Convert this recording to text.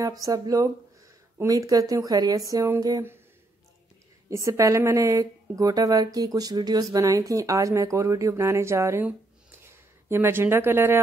आप सब लोग? उम्मीद करती हूँ खैरियत से होंगे। इससे पहले मैंने एक गोटा वर्क की कुछ वीडियोस बनाई थी, आज मैं एक और वीडियो बनाने जा रही हूँ। ये मजेंडा कलर है।